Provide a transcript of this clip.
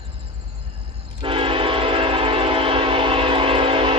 (no speech)